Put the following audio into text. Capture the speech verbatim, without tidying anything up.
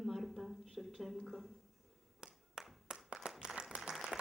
Марта Шевченко.